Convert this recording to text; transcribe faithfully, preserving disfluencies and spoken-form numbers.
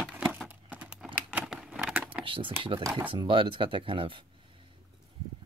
She looks like she's about to kick some butt. It's got that kind of